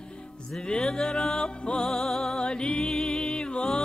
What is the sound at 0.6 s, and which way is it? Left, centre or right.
Music, centre.